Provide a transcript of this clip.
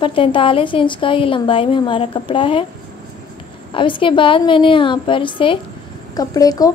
पर 43 इंच का ये लंबाई में हमारा कपड़ा है। अब इसके बाद मैंने यहाँ पर इसे कपड़े को